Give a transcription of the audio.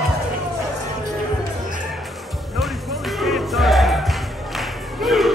No disqualification.